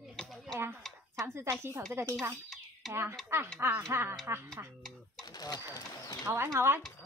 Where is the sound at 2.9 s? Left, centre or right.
Right.